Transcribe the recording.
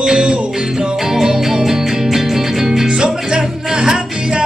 No. Summertime, I had the.